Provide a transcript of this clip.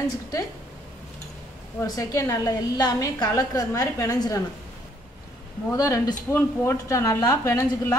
பிணைஞ்சிக்கிட்டு ஒரு செகண்ட் நல்லா எல்லாமே கலக்கிற மாதிரி பிணைஞ்சிடணும். மொதல் 2 ஸ்பூன் போட்டுட்டா நல்லா பிணைஞ்சிக்கலாம்.